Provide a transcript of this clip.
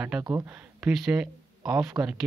Data को फिर से ऑफ करके।